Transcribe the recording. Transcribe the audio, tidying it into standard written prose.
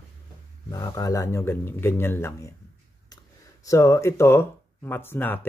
Baka akala nyo ganyan lang yan. So, ito, mats natin.